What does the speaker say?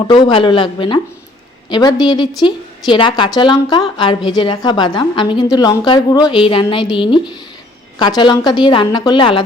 মোটেও ভালো লাগবে না। এবার দিয়ে দিচ্ছি চেরা কাঁচা লঙ্কা আর ভেজে রাখা বাদাম। আমি কিন্তু লঙ্কার গুঁড়ো এই রান্নায় দিইনি, কাঁচা লঙ্কা দিয়ে রান্না করলে আলাদা।